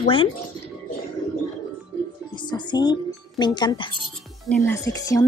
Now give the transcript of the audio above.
Buen. Es así, me encanta. En la sección